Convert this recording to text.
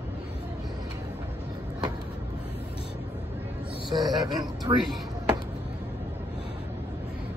7, 3.